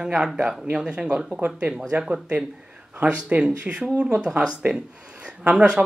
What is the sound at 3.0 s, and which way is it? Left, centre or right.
Speech, right.